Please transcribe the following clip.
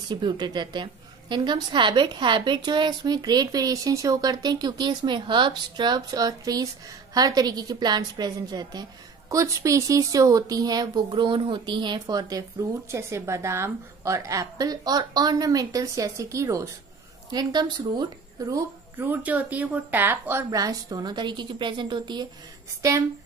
Distributed रहते हैं। Then comes habit. Habit जो है इसमें great variation show करते हैं क्योंकि इसमें हर्ब्स, श्रब्स और ट्रीज हर तरीके के प्लांट्स प्रेजेंट रहते हैं। कुछ स्पीशीज जो होती हैं वो ग्रोन होती हैं for their fruit जैसे बादाम और एप्पल, और ऑर्नामेंटल्स जैसे कि rose. Then comes root. Root जो होती है वो टैप और ब्रांच दोनों तरीके की प्रेजेंट होती है। स्टेम।